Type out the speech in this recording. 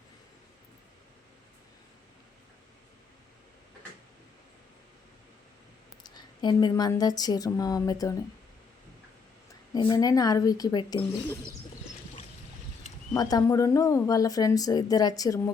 8 మంది వచ్చిర్రు మా మమ్మీతోని. నిన్ననే నారు వీకి పెట్టింది. మా తమ్ముడును వాళ్ళ ఫ్రెండ్స్ ఇద్దరు వచ్చిర్రు.